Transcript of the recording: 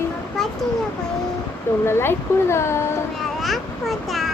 পছন্দ করি। তোমরা লাইক করে দাও। তোমরা লাইক করে দাও।